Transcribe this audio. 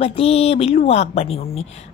बदे बिल्लू आग बनी उड़नी।